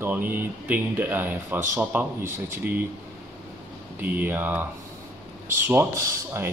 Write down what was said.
The only thing that I have swapped out is actually the swords. I